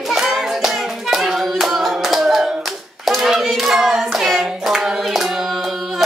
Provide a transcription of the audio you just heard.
Happy birthday to you.